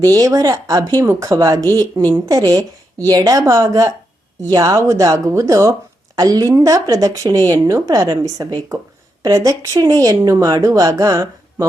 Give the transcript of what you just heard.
ದೇವರ ಅಭಿಮುಖವಾಗಿ ನಿಂತರೆ ಎಡಭಾಗ ಯಾವುದಾಗುವುದೋ ಅಲ್ಲಿಂದ ಪ್ರದಕ್ಷಿಣೆಯನ್ನು ಪ್ರಾರಂಭಿಸಬೇಕು. ಪ್ರದಕ್ಷಿಣೆಯನ್ನು ಮಾಡುವಾಗ.